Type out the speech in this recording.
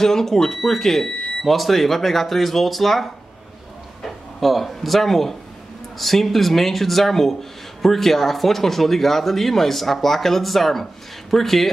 Gerando curto. Por quê? Mostra aí, vai pegar 3 volts lá. Ó, desarmou. Simplesmente desarmou. Porque a fonte continua ligada ali, mas a placa ela desarma. Porque